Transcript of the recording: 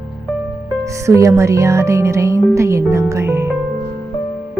சுயமரியாதை நிறைந்த எண்ணங்கள்.